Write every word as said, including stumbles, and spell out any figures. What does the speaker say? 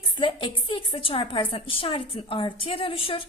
X ile eksi x'e çarparsan işaretin artıya dönüşür.